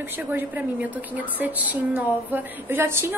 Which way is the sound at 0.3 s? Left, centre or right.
Right.